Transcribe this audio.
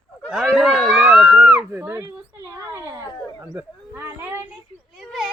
కోడి కూస్తే లేవాలి కదా. లేవండి.